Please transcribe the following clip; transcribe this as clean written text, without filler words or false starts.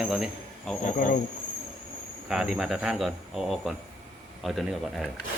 ก่อนนี่เอา แล้วก็เรา ขาที่มาตรฐานก่อนเอาออกก่อน เอาตัวนี้ออกก่อนเออ